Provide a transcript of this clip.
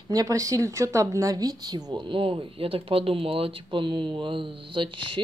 Меня просили что-то обновить его, но я так подумала, типа, ну, а зачем?